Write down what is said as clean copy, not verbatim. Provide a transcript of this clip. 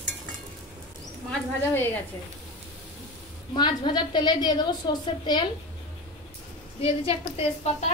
মাছ ভাজা হয়ে গেছে। মাছ ভাজার তেলে দিয়ে দেবো সর্ষের তেল, দিয়ে দিচ্ছি একটা তেজপাতা।